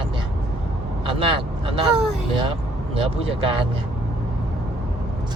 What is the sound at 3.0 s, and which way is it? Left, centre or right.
Speech, centre.